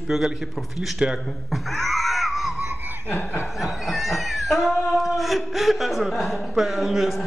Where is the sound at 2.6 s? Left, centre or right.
Right.